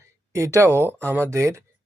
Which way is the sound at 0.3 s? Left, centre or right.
Right.